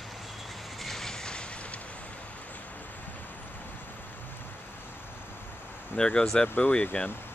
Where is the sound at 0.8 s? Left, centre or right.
Centre.